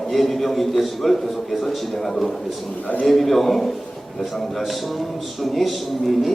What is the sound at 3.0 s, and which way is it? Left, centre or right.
Speech, centre.